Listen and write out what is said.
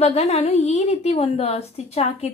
ಇವಾಗ ನಾನು ಈ ರೀತಿ ಒಂದು ಸ್ಟಿಚ್ ಹಾಕಿ.